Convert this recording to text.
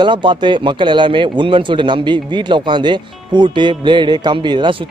இதெல்லாம் பார்த்து மக்கள் எல்லாருமே உண்மைன்னு சொல்லிட்டு நம்பி வீட்டில் உட்காந்து பூட்டு, பிளேடு, கம்பி இதெல்லாம்.